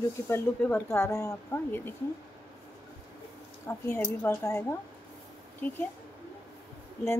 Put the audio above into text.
जो कि पल्लू पे वर्क आ रहा है आपका, ये देखें काफ़ी हैवी वर्क आएगा, ठीक है। लेंथ।